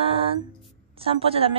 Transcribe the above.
ん。散歩じゃダメ。